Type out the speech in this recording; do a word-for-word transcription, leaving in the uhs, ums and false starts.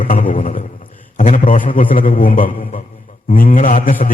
പോകുന്നത്. അങ്ങനെ പ്രൊഫഷണൽ കോഴ്സുകളൊക്കെ പോകുമ്പം നിങ്ങൾ ആദ്യം ശ്രദ്ധിക്കേണ്ടത്.